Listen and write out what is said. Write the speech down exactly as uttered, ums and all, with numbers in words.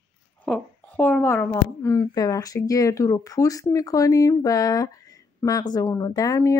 خب خرما رو ما ببخشید گردو رو پوست می‌کنیم و مغز اون رو در میاریم.